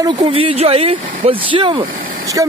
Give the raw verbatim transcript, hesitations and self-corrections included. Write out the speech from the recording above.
Com o vídeo aí, positivo? Acho que é